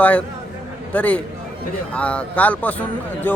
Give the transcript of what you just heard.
आहे. तरी कालपासून जे.